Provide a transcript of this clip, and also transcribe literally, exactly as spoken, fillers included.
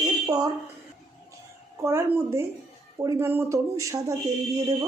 এরপর কড়ার মধ্যে পরিমাণ মতন সাদা তেল দিয়ে দেব।